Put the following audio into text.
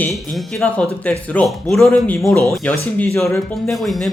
인기가 거듭될수록 물오른 미모로 여신 비주얼을 뽐내고 있는